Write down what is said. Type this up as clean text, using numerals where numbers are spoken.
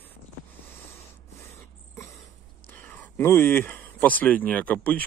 Ну и последняя копычка.